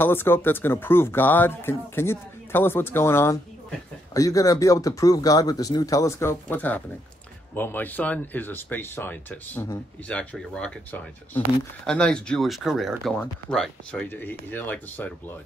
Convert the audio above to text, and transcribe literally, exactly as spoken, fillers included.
Telescope that's going to prove God? Can, can you tell us what's going on? Are you going to be able to prove God with this new telescope? What's happening? Well, my son is a space scientist. Mm-hmm. He's actually a rocket scientist. Mm-hmm. A nice Jewish career. Go on. Right. So he, he, he didn't like the sight of blood.